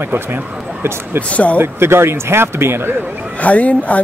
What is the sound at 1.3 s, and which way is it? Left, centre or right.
Speech, left.